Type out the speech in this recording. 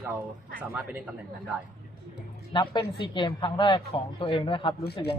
เราสามารถไปเล่นตำแหน่งนั้นได้ นับเป็นซีเกมครั้งแรกของตัวเองด้วยครับ รู้สึกยังไง